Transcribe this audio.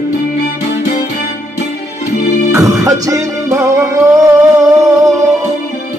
가지마.